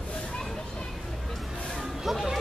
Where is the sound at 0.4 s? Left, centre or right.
Centre.